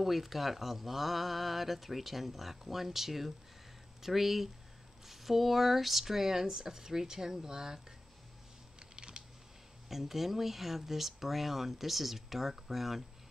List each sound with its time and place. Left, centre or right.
0.0 s speech: centre
8.7 s typing: right
9.8 s speech: centre